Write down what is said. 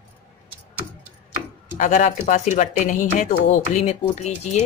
अगर आपके पास सिलबट्टे नहीं है तो ओखली में कूट लीजिए।